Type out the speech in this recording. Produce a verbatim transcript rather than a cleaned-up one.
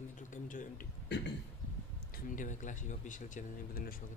મિત્રો, કેમ છો? MT MT classic official ચેનલની બધાનું સ્વાગત.